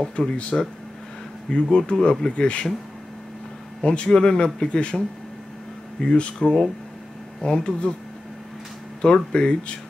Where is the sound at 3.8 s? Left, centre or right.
Left.